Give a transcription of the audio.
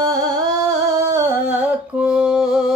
को।